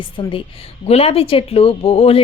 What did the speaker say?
ఇస్తుంది. గులాబీ చెట్లు బోలెడు.